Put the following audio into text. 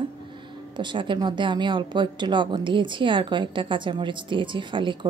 তো শাকের মধ্যে আমি অল্প একটু লবণ দিয়েছি আর কয়েকটা কাঁচামরিচ দিয়েছি ফালি করে।